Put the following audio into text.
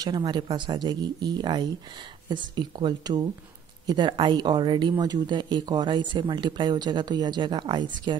हमारे पास आ जाएगी EI is equal to, इधर I already मौजूद है, एक और I से मल्टीप्लाई हो जाएगा तो यह आ जाएगा I square।